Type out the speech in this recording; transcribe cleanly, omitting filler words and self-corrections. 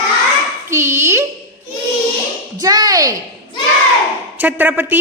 की जय. छत्रपती.